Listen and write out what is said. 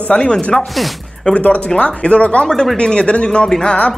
சளி வந்துச்சுன்னா இப்படி தொடச்சிக்கலாம். இதோட காம்பட்டபிலிட்டி நீங்க தெரிஞ்சுக்கணும் அப்படின்னா ஆப்.